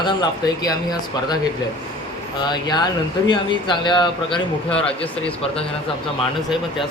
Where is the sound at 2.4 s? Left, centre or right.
Centre.